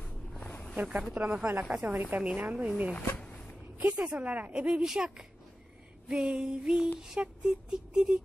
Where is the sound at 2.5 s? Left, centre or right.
Centre.